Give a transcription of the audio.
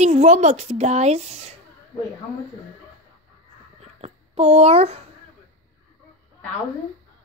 Robux, guys. Wait, how much is it? 4,000?